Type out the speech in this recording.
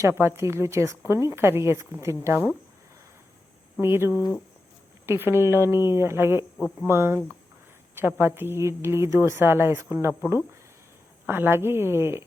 చపాతీలు చేసుకుని కర్రీ చేసుకుని తింటాము. మీరు టిఫిన్లోని అలాగే ఉప్మా, చపాతీ, ఇడ్లీ, దోశ అలా వేసుకున్నప్పుడు అలాగే.